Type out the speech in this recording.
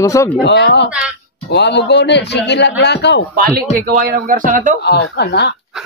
Kusog. Oo. Wa mo guni, sige laglakaw. Balik kay kawayan ang garsa nga to. Oh, kana.